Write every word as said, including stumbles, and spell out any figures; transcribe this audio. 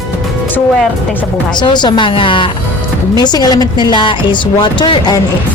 Swerte sa buhay. So sa mga missing element nila is water and.